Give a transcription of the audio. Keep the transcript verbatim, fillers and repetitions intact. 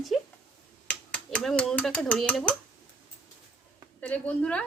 এবার উনুনটাকে ধরিয়ে নেব। তাহলে বন্ধুরা।